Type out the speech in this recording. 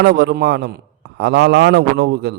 வருமானம், ஹலாலான உணவுகள்.